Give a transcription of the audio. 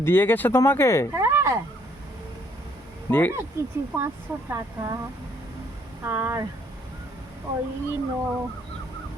দিয়ে গেছে তোমাকে? হ্যাঁ। দিয়ে অনেক কিছু, 500 টাকা আর ওই ইনো।